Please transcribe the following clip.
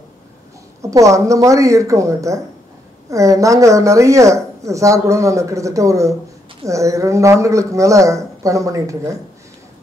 அப்போது அந்த மாதிரி இருக்கவங்ககிட்ட நாங்கள் நிறைய சார் கூட நான் கிட்டத்தட்ட ஒரு 2 ஆண்டுகளுக்கு மேலே பயணம் பண்ணிகிட்ருக்கேன்.